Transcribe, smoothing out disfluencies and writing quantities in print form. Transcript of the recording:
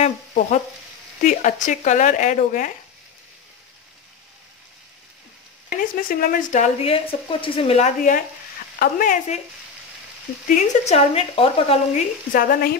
बहुत ही अच्छे colour add हो गए हैं। मैंने इसमें शिमला मिर्च डाल दी है, सबको अच्छे से मिला दिया है। अब मैं ऐसे 3 से 4 मिनट और पका लूँगी, ज़्यादा नहीं।